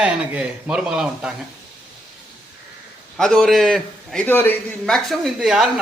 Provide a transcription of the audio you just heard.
எனக்கு மருமகளாக வந்துட்டாங்க. இது மேக்ஸிமம் இது யாரும்.